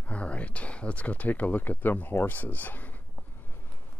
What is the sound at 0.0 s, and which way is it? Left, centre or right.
Speech, centre.